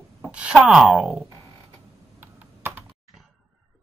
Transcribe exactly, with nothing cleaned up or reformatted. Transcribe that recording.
Ciao!